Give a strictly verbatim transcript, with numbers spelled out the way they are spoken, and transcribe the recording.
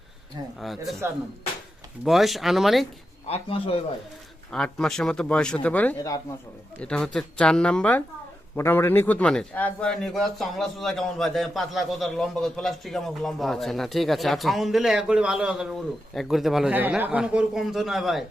হ্যাঁ, এটা চার নম্বর। বয়স আনুমানিক? আট মাস হবে ভাই। আট মাসের মতো বয়স হতে পারে। এটা আট মাস হবে। এটা হচ্ছে চার নাম্বার, মোটামুটি নিখুঁত মানের। একবারে নিখুঁত। চামড়া সোজা কেমন ভাই দেখেন, পাতলা কত, লম্বা কত, প্লাস্টিক কেমন লম্বা হবে। আচ্ছা, না ঠিক আছে, আচ্ছা। খাউন দিলে এক করে ভালো হয়ে যাবে গরু। এক গড়িতে ভালো হয়ে যাবে না? এখনো গরু কম তো নয় ভাই।